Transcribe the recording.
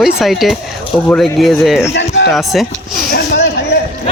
ওই সাইডে উপরে গিয়ে যে আছে।